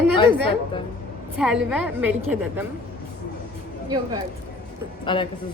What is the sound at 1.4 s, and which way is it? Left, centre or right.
Speech, centre.